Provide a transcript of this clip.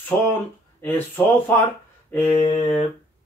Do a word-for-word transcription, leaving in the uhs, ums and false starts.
Son, e, So Far, e,